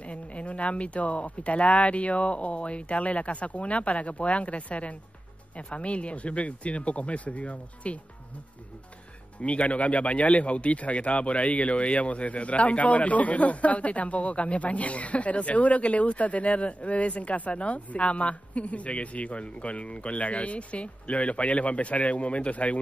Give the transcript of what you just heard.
En un ámbito hospitalario o evitarle la casa cuna para que puedan crecer en familia. O siempre tienen pocos meses, digamos. Sí. Mica no cambia pañales, Bautista, que estaba por ahí, que lo veíamos desde atrás de cámara, tampoco. Bauti tampoco cambia pañales. Pero seguro que le gusta tener bebés en casa, ¿no? Sí. Ama. Dice que sí, con la cabeza. Sí. Lo de los pañales va a empezar en algún momento, es algún